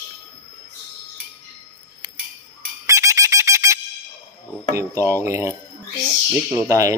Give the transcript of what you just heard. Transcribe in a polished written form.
Kêu to ghê ha. Biết lô tay.